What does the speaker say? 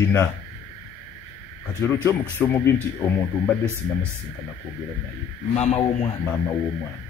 Kati olwo kyomukisa omubi nti omuntu mbadde sinamusisinkana kwogera naye. Maama w'omwana. Maama w'omwana.